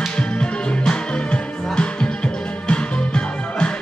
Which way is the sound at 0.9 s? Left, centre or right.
Left.